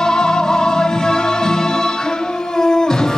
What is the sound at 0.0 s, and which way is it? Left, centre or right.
Music, left.